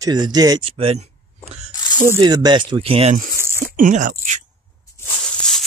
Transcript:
To the ditch, but we'll do the best we can. Ouch.